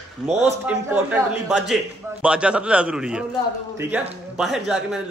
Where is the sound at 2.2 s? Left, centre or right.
Centre.